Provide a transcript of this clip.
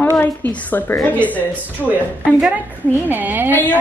I like these slippers. Look at this, Julia. I'm going to clean it. And you know